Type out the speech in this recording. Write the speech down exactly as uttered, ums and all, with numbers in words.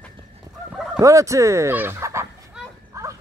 그렇지.